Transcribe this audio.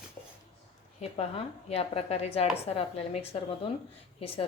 हे पहा, या प्रकारे जाडसर आपल्याला मिक्सरमधून ही सर.